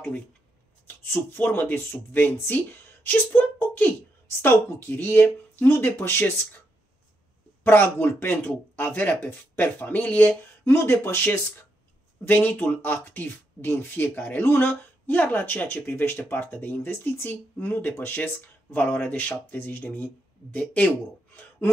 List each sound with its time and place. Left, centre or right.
0.8 s speech: left
7.6 s speech: left
10.6 s speech: left
12.3 s speech: left